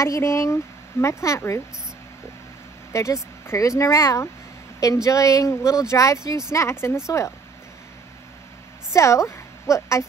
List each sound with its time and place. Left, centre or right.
0.0 s speech: left
2.9 s speech: left
8.9 s a woman's voice: left